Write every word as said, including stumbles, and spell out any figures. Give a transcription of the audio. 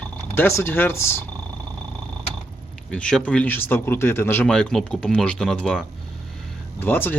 десять герц. Він ще повільніше став крутити. Нажимаю кнопку "помножити на два". двадцять.